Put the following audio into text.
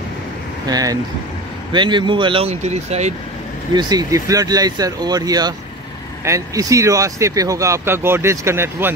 And when we move along into the side, you see the floodlights are over here. And इसी रास्ते पे होगा आपका Godrej Connect 1.